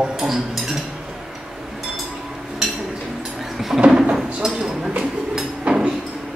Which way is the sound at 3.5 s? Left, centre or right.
Centre.